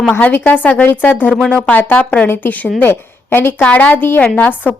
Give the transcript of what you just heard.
महाविकास आघाडीचा धर्म न पाळता प्रणिती शिंदे यांनी काडादी यांना.